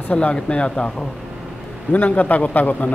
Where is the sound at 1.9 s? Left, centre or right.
Left.